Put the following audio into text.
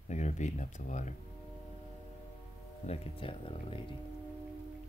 Look at her beating up the water. Look at that little lady.